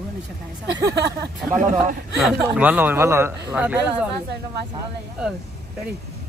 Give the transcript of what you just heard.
ဘာလို့တော့ ဘာလို့ဘာလို့လာ Ready.